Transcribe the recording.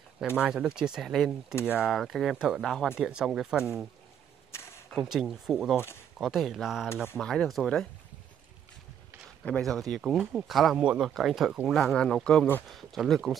Ngày mai cháu được chia sẻ lên thì các em thợ đã hoàn thiện xong cái phần công trình phụ rồi, có thể là lợp mái được rồi đấy. Ngay bây giờ thì cũng khá là muộn rồi, các anh thợ cũng đang nấu cơm rồi. Cháu Lực cũng.